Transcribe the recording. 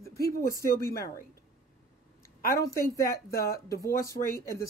People would still be married. I don't think that the divorce rate and the